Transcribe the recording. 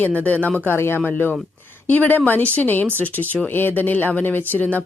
എന്നത് നമുക്കറിയാമല്ലോ. ഇവിടെ മനുഷ്യനെയും സൃഷ്ടിച്ചു. ഏദനിൽ അവന് വെച്ചിരുന്ന